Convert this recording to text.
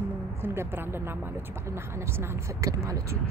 ክንገብር ኣለና ማለት እዩ። ባዕልና ከዓ ነብስና ክንፈቅድ ማለት እዩ።